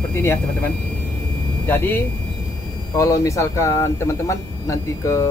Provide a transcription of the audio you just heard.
Seperti ini ya teman-teman. Jadi kalau misalkan teman-teman nanti ke